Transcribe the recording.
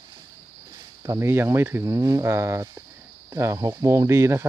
ตอนนี้ยังไม่ถึง6 โมงดีนะครับ